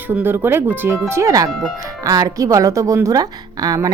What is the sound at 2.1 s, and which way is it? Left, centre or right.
A woman's voice, right.